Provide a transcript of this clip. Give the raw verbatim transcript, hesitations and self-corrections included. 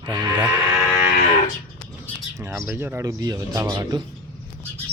કઈ. હા ભાઈ, જો રાડું દી હવે ધાવા હાટું.